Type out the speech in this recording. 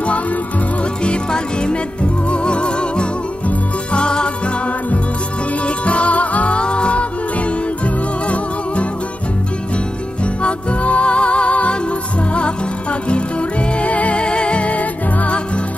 Wamto ti palimed ko, aganos di ka aglindo. Aganusak agituredak.